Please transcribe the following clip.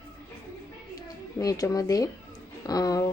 मी याच्यामध्ये.